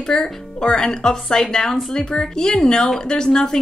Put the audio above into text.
Or an upside down slipper, you know there's nothing